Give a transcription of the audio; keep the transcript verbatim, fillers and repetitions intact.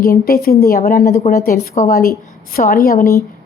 గెంటేసింది ఎవరన్నది కూడా తెలుసుకోవాలి. సారీ అవని.